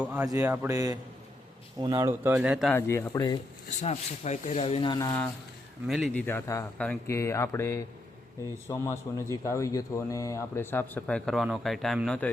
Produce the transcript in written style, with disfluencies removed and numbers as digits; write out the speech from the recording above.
આજે આપણે ઉનાળુ તલ હતા જે આપણે સાફ સફાઈ કર્યા વિનાના મેલી દીધા હતા, કારણ કે આપણે ચોમાસું નજીક આવી ગયું હતું અને આપણે સાફ સફાઈ કરવાનો કાંઈ ટાઈમ નહોતો.